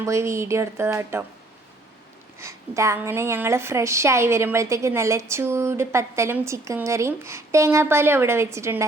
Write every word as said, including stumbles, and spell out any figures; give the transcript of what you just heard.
പോയി വീഡിയോ എടുത്തതാട്ടോ. ഇതാ അങ്ങനെ ഞങ്ങൾ ഫ്രഷായി വരുമ്പോഴത്തേക്ക് നല്ല ചൂട് പത്തലും ചിക്കൻ കറിയും തേങ്ങാപ്പാലും അവിടെ വെച്ചിട്ടുണ്ടായിരുന്നു.